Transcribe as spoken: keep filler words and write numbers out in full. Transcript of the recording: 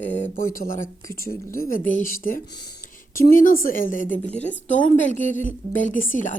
Boyut olarak küçüldü ve değişti. Kimliği nasıl elde edebiliriz? Doğum belgesiyle.